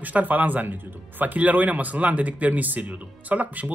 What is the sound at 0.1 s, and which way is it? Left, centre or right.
Speech, right.